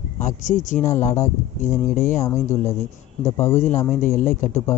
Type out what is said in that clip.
அக்சய் சீனா லடாக் இதன் இடையே அமைந்துள்ளது. இந்த பகுதியில் அமைந்த எல்லை கட்டுப்பாடு.